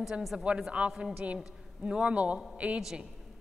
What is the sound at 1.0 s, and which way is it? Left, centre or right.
A woman's voice, right.